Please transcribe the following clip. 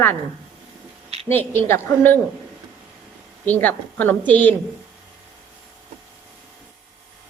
ลั่น นี่กินกับข้าวนึ่ง กินกับขนมจีน